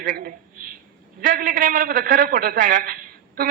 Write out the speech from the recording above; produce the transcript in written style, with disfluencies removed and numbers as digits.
जगले. जगले की नाही मला फक्त खरं खोटं सांगा. तुम्ही.